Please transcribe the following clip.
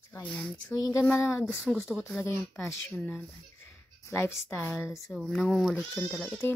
So, ayan. So, yung gusto ko talaga yung fashion na lifestyle. So, nangunguleksyon talaga. Ito yung